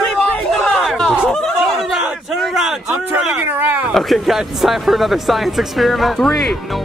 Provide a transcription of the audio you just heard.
Turn around, turn around, turn around. I'm turning it around. Okay, guys, it's time for another science experiment. 3,